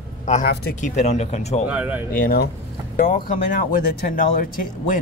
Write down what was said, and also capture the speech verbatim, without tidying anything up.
I have to keep it under control. Right, right, right. You know? They're all coming out with a ten dollar t- win.